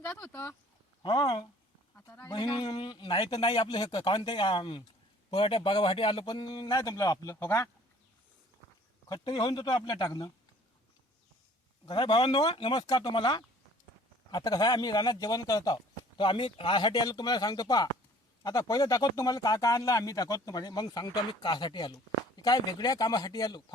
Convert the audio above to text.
जात होतं. हो. आता राहिलं का? बहीण नाही तर नाही, आपलं हे काय ते पराठ्या बघासाठी आलो, पण नाही जमलं आपलं. हो का, खट्टही होऊन जातो आपलं टाकणं. कसं आहे भावांनो, नमस्कार तुम्हाला. आता कसं आहे, आम्ही रानात जेवण करतो, तर आम्ही कासाठी आलो तुम्हाला सांगतो. पहा, आता पहिलं दाखवतो तुम्हाला का का आणलं आम्ही, दाखवतो तुम्हाला, मग सांगतो आम्ही कासाठी आलो. हे काय वेगळ्या कामासाठी आलो.